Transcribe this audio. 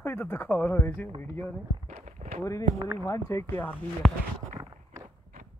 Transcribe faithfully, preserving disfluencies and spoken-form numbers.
भी तो दिखाओ वीडियो ने पूरी नहीं पूरी मन छेक के आती है।